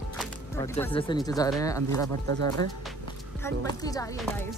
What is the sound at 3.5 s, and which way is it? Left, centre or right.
Speech, centre.